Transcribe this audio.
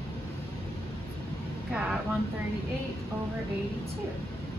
Got 138 over 82.